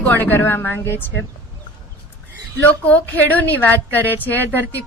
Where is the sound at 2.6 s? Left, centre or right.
Left.